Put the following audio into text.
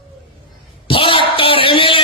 ফরাক্কার MLA.